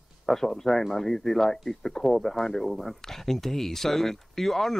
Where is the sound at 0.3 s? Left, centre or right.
Centre.